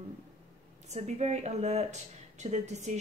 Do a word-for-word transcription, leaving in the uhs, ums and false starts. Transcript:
So be very alert to the decisions.